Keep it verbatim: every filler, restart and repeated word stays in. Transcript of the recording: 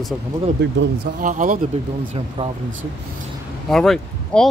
Look at the big buildings. I, I love the big buildings here in Providence. All right. All.